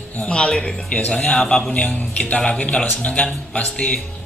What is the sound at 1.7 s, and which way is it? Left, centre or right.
A man's voice, left.